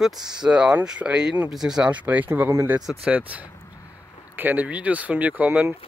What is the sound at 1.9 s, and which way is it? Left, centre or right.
Speech, centre.